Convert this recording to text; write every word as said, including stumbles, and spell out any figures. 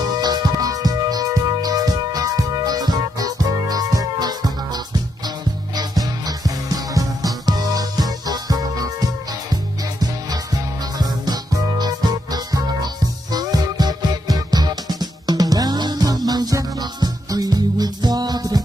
လမ်းမမှန်ရက်တွေဝေသွားတဲ့။